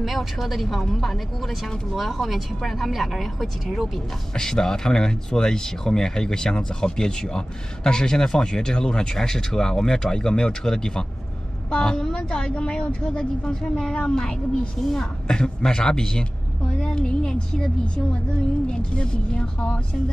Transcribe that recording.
没有车的地方，我们把那姑姑的箱子挪到后面去，不然他们两个人会挤成肉饼的。是的啊，他们两个坐在一起，后面还有一个箱子，好憋屈啊。但是现在放学，这条路上全是车啊，我们要找一个没有车的地方。爸，能不能找一个没有车的地方，顺便让买一个笔芯啊？买啥笔芯？我这0.7的笔芯，我这0.7的笔芯好，现在。